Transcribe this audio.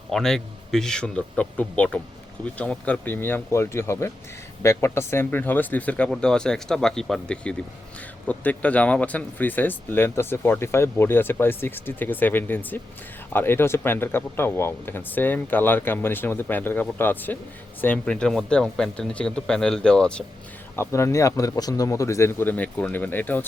অনেক বেশি সুন্দর, top to bottom খুবই চমৎকার প্রিমিয়াম কোয়ালিটি হবে। ব্যাকপার্টটা সেম প্রিন্ট হবে, স্লিভসের কাপড় দেওয়া আছে এক্সট্রা, বাকি পার্ট দেখিয়ে দিব। প্রত্যেকটা জামা পাচ্ছেন free size, length আছে 45, বডি আছে প্রায় 60 থেকে 70 ইঞ্চি। আর এটা হচ্ছে প্যান্টের কাপড়টা, ওয়াও দেখেন সেম কালার কম্বিনেশনের মধ্যে প্যান্টের কাপড়টা আছে, সেম প্রিন্টের মধ্যে, এবং প্যান্টের নিচে কিন্তু প্যানেল দেওয়া আছে। আপনারা নিয়ে আপনাদের পছন্দ মতো ডিজাইন করে মেক করে নেবেন। এটা হচ্ছে।